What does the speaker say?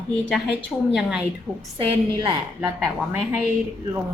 ที่จะให้ชุ่มยังไงทุกเส้นนี่แหละ แล้วแต่ว่าไม่ให้ลง